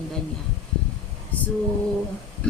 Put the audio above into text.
Niya. So,